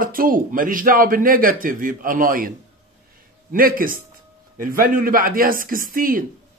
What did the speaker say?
2، ماليش دعوه بال negative، يبقى 9. Next، ال value اللي بعديها 16.